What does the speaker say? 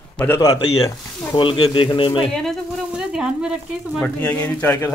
मज़ा तो आता ही है खोल के देखने में। भैया ने तो पूरा मुझे ध्यान में रख के ही सामान मट्ठी आई है जी चाय के।